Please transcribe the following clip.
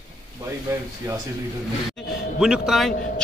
भाई, मैं सियासी लीडर नहीं। वुनिक तान।